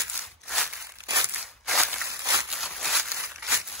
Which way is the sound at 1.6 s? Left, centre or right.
Centre.